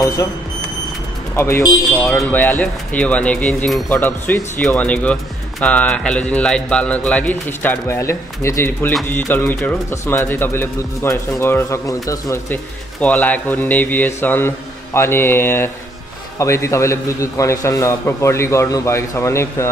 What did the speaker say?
आउँछ। अब यो भनेको हर्न भइहाल्यो, यो भनेको engine cut-off switch, यो भनेको हेलोजिन लाइट बाल्नको लागि स्टार्ट भइहाल्यो। यो चाहिँ fully digital metre हो, जसमा चाहिँ तपाईँले ब्लुटुथ कनेक्सन गर्न सक्नुहुन्छ। जसमा चाहिँ कल आएको, नेभिगेसन, अनि अब यदि तपाईँले Bluetooth connection properly गर्नुभएको छ भने।